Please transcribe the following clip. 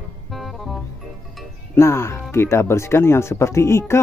Nah, kita bersihkan yang seperti ikan.